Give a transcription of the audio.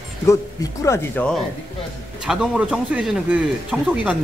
이거 미꾸라지죠? 네, 미꾸라지. 자동으로 청소해주는 그 청소기 같.